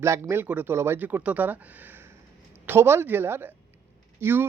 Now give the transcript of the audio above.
Blackmail করে তোলাবাজি করতো তারা। থৌবাল জেলার